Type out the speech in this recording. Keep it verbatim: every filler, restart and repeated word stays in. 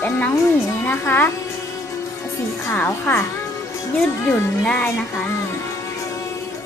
เป็นน้องหมีนะคะ สีขาวค่ะ ยืดหยุ่นได้นะคะนี่